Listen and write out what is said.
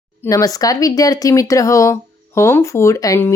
नमस्कार विद्यार्थी मित्र हो, home food and.